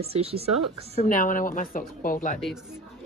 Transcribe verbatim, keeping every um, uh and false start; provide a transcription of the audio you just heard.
Sushi socks. From now on, I want my socks folded like this.